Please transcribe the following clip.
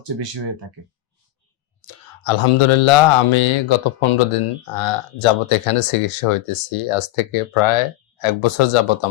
সবচেয়ে বেশি হয়ে থাকে। আলহামদুলিল্লাহ, আমি গত 15 দিন যাবত এখানে চিকিৎসা হইতেছি। আজ থেকে প্রায় 1 বছর যাবত।